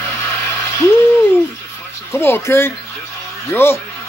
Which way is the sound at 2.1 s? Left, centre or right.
Left.